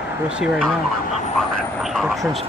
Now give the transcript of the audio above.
We'll see right now. The.